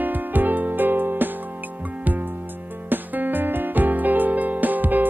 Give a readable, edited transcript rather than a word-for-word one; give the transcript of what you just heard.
(no speech)